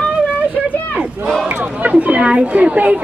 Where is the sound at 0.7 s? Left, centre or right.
Right.